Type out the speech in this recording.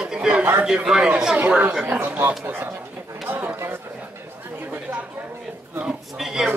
You can do, you can give money to support them. Speaking of